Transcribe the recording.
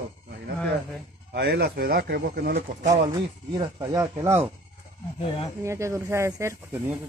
Imagínate a él a su edad, creemos que no le costaba a Luis ir hasta allá, a aquel lado. Tenía que cruzar el cerco. Tenía que